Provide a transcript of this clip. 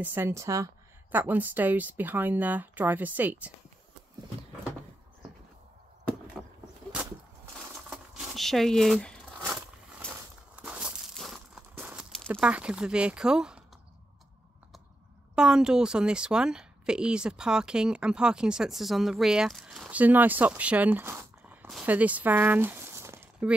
The centre. That one stows behind the driver's seat. Show you the back of the vehicle. Barn doors on this one for ease of parking, and parking sensors on the rear, which is a nice option for this van.